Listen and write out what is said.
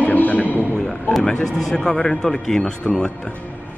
Mitä ne puhui. Ja ilmeisesti se kaveri nyt oli kiinnostunut, että.